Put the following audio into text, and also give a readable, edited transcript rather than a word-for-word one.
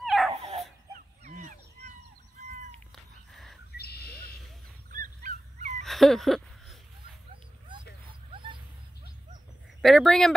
Better bring him